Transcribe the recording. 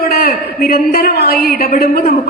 നിരന്തരമായി ഇടപെടുമ്പോൾ നമുക്ക്.